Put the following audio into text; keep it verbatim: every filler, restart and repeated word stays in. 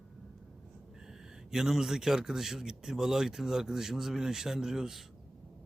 Yanımızdaki arkadaşımız gitti, balığa gittiğimiz arkadaşımızı bilinçlendiriyoruz.